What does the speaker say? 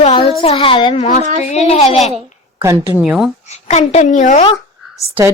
Also have a master in heaven. Continue. Continue.